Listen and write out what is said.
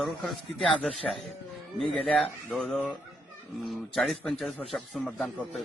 खरोखरच किती आदर्श आहे. मी गेल्या जवळजवळ 40-45 वर्षापासून मतदान करतोय.